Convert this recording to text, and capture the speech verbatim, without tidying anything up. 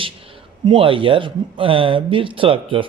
Muayyer bir traktör.